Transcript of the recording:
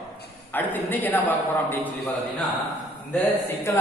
அடுத்து இன்னைக்கு என்ன பார்க்க போறோம் அப்படின்னு சொல்லி பார்த்தோம் அப்படின்னா, இந்த சிக்கல்.